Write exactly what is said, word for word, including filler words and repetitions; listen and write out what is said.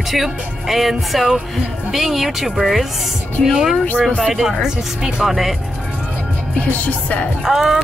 YouTube, and so being YouTubers, Do you know where we're, we're invited to, to speak on it. Because she said. Um.